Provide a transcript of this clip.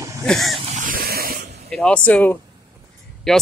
You also